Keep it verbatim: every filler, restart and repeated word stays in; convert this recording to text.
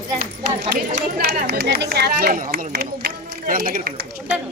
అందరూ ఉన్నారు. మేడం దగ్గరకు.